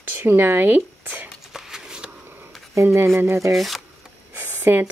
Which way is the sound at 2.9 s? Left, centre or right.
Right.